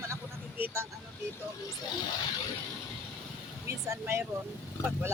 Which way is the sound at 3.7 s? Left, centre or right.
Right.